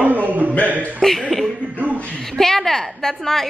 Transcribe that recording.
Along with Max, Max don't even do shit. Panda, that's not